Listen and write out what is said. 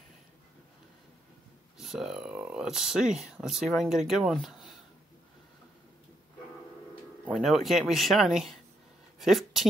So let's see. Let's see if I can get a good one. We know it can't be shiny. 15.